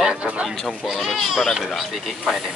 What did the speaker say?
인천공항으로 출발합니다.